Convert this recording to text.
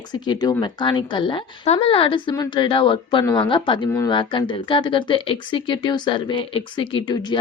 Executive மெக்கானிக்கலில் Tamil Nadu cement ட்ரேடாக work பண்ணுவாங்க. 13 vacant இருக்குது. அதுக்கடுத்து executive survey, executive.